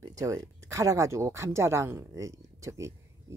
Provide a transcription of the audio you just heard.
갈아가지고 감자랑 저기.